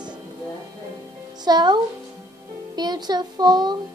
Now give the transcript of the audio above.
So beautiful.